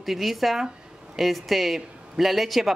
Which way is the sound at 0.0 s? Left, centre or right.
Centre.